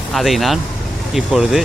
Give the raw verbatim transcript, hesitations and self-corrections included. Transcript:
அதை நான் இப்பொழுது.